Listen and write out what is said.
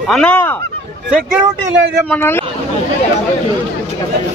అన్నా సెక్యూరిటీ లేదు మన.